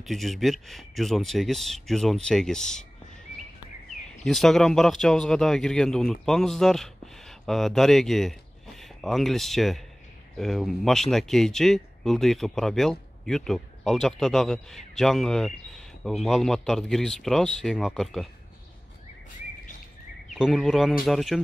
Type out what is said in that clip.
701 118 118. Инстаграм баракчабызга дагы киргенди унутпаңыздар. Дареги англисче машина kg ылдыйкы пробел YouTube. Ал жакта дагы жаңы маалыматтарды киргизип турабыз, эң акыркы. Көңүл бурганыңыздар үчүн.